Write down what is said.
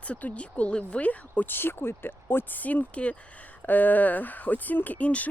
Це тоді, коли ви очікуєте оцінки інших.